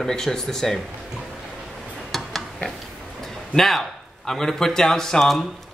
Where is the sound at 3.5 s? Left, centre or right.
Centre.